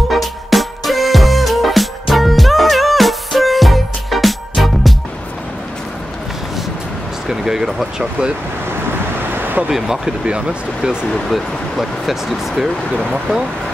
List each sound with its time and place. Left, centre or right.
0.1 s music: centre
7.2 s a sound: centre
9.3 s vehicle: right
9.7 s speech: centre
10.2 s speech: right
11.2 s speech: centre